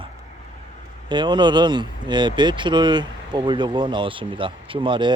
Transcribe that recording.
예, 오늘은 배추를 뽑으려고 나왔습니다. 주말에.